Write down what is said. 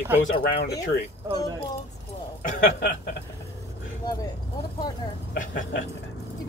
It goes around a tree. The bulbs blow. Love it. What a partner.